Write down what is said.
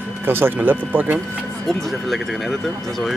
Ik ga straks mijn laptop pakken om dus even lekker te gaan editen. Dat is al